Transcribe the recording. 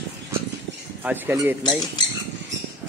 आज के लिए इतना ही।